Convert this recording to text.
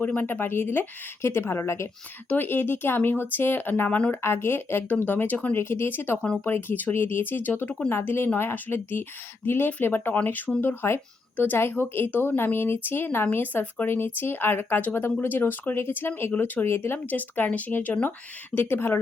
পরিমাণটা বাড়িয়ে দিলে খেতে ভালো লাগে। তো এদিকে আমি হচ্ছে নামানোর আগে একদম দমে যখন রেখে দিয়েছি তখন উপরে ঘি ছড়িয়ে দিয়েছি। যতটুকু না দিলেই নয়, আসলে দিলে ফ্লেভারটা অনেক সুন্দর হয়। তো যাই হোক, এই তো নামিয়ে নিচ্ছি, নামিয়ে সার্ভ করে নিচ্ছি। আর কাজু বাদামগুলো যে রোস্ট করে রেখেছিলাম এগুলো ছড়িয়ে দিলাম জাস্ট গার্নিশিংয়ের জন্য, দেখতে ভালো।